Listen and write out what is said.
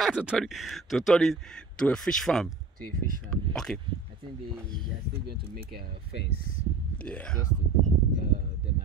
To turn it to a fish farm. To a fish farm. Yeah. Okay. I think they are still going to make a fence. Yeah. Just to.